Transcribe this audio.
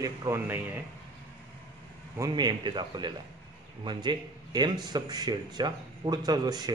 Electron नाही आहे, म्हणून मी एम्प्टी दाखवलेला आहे. म्हणजे एम सबशेलच्या पुढचा जो शेल.